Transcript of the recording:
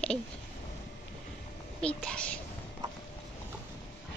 Hei. Mitäs?